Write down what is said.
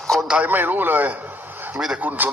คนไทยไม่รู้เลย มีแต่คุณ